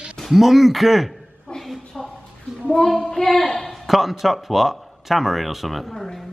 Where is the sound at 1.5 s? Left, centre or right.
Centre.